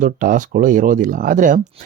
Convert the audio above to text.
ಟಾಸ್ಕ್ಗಳು ಇರೋದಿಲ್ಲ. ಆದರೆ.